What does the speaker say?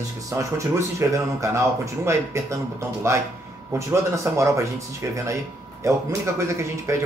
Inscrições, continue se inscrevendo no canal, continue aí apertando o botão do like, continua dando essa moral pra gente se inscrevendo aí. É a única coisa que a gente pede.